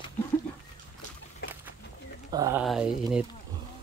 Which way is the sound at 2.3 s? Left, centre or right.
Centre.